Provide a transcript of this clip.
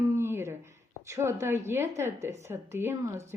Міри, що даєте десятину з